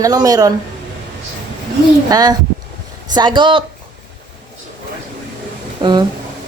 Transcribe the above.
Anong meron? Ha? Sagot!